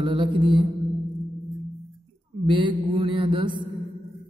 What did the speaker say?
લખી દઈએ 2 ગુણ્યા 10.